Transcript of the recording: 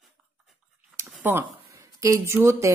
પણ કે જો તે.